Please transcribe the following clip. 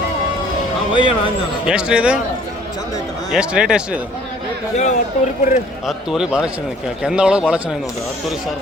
ಎಷ್ಟು ರೀ ಇದು? ಎಷ್ಟು ರೇಟ್ ಎಷ್ಟು ಇದು? 10.5 ಕೊಡ್ರಿ. 10.5. ಭಾಳ ಚೆನ್ನಾಗಿ, ಕೆಂದ ಒಳಗೆ ಭಾಳ ಚೆನ್ನಾಗಿ ನೋಡ್ರಿ, 10,500.